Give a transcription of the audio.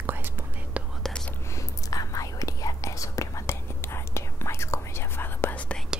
Responder todas. A maioria é sobre maternidade, mas como eu já falo bastante.